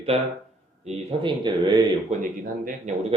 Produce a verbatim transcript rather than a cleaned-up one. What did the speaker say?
일단 이 선생님들 외의 요건이긴 한데 그냥 우리가.